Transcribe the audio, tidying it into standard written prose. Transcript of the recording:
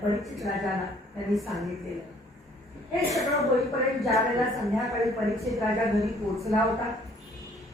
परीक्षित राजाला त्यांनी सांगितलेलं. हे सगळं होईपर्यंत ज्या वेळेला संध्याकाळी परीक्षित राजा घरी पोचला होता.